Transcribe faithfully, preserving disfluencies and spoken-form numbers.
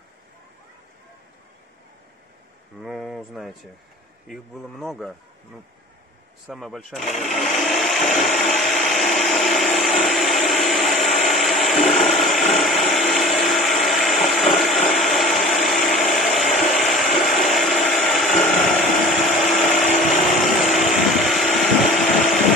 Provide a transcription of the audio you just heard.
Ну, знаете, их было много. Ну, самая большая, наверное,